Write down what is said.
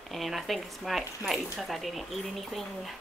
And I think it's might be because I didn't eat anything.